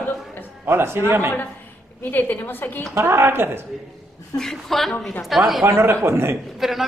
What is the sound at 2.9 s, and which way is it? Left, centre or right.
Speech, right.